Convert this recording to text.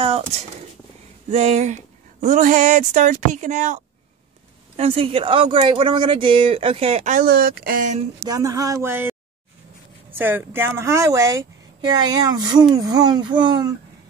Out there, little head starts peeking out. And I'm thinking, oh great, what am I going to do? Okay, I look and down the highway. So down the highway, here I am, vroom, vroom, vroom.